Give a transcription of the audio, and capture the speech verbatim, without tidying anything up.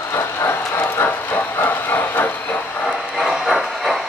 (no speech)